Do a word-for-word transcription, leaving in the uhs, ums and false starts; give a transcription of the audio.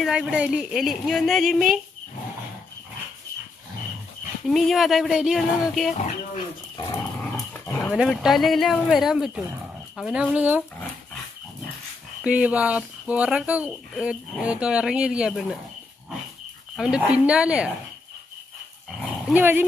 ഇതാ ഇവിടെ എലി, എലി ഇനി വന്നേ ജിമ്മി, ജിമ്മി ഇനി വാ, ഇവിടെ എലി വന്നാ നോക്കിയേ. അവനെ വിട്ടാലല്ലേ അവൻ വരാൻ പറ്റൂ. അവനവളിതോ പുറകെ ഇറങ്ങിയിരിക്കാ പെണ്ണ്, അവന്റെ പിന്നാലെയാ. ഇനി വാ ജിമ്മി.